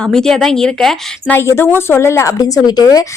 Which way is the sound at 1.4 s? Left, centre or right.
Left.